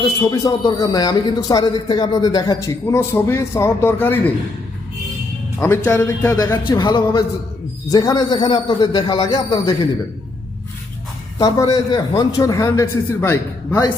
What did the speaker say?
ছবি চাওয়ার দরকার নাই, আমি কিন্তু চারিদিক থেকে আপনাদের দেখাচ্ছি, কোনো ছবি চাওয়ার দরকারই নেই। আমি চারিদিক থেকে দেখাচ্ছি ভালোভাবে, যেখানে যেখানে আপনাদের দেখা লাগে আপনারা দেখে নেবেন। তারপরে এই যে হনসন 100 সিসির বাইক, ভাই।